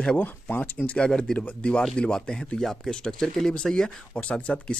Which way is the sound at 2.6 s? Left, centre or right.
Centre.